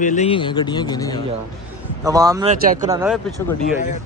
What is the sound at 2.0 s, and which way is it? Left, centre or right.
Speech, centre.